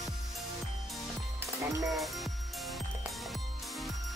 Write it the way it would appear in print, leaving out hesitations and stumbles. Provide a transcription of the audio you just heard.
Mamma.